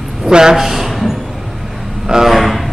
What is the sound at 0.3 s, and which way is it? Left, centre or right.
Speech, centre.